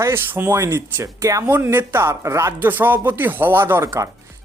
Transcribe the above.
সময় নিচ্ছেন। কেমন নেতার রাজ্য সভাপতি হওয়া দরকার?